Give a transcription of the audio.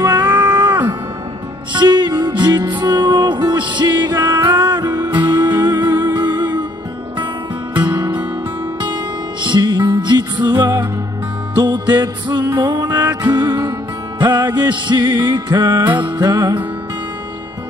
は真実を欲しがる。真実はとてつもなく激しかった。